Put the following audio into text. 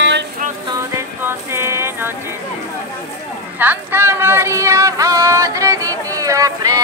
Il frutto del tuo seno, Gesù. Santa Maria, Madre di Dio,